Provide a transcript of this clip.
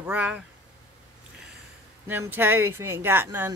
Rye. Number two, if you ain't got none.